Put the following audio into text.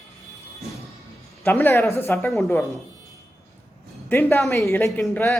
தமிழக அரசு சட்டம் கொண்டு வரணும். தீண்டாமை இழைக்கின்ற